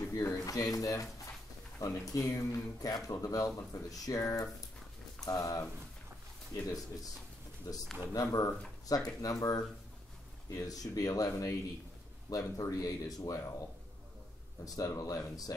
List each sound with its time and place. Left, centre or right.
0.1 s a sound: left
1.8 s speech: left
6.6 s speech: left
14.6 s speech: left